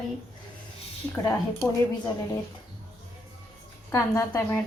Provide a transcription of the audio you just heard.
इकडं आहे पोहे भिजवलेले आहेत, कांदा, टमॅटो.